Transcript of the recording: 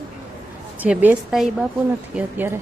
જે બેસતા એ બાપુ નથી અત્યારે.